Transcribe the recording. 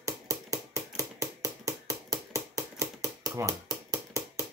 Come on.